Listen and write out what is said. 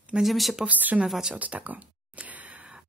Będziemy się powstrzymywać od tego.